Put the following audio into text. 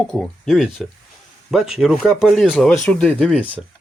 Руку, дивіться. Бач, і рука полізла ось сюди, дивіться.